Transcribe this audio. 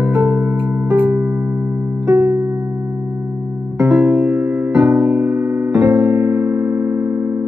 (no speech)